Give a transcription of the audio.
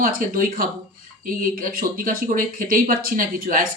আজকে দই খাবো। এই সর্দি কাশি করে খেতেই পারছি না কিছু। আইস।